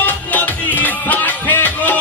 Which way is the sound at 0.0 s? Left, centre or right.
Left.